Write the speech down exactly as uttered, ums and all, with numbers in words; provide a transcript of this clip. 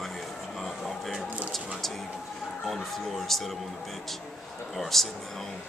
My head. You know, I'm very important to my team on the floor instead of on the bench or sitting at home.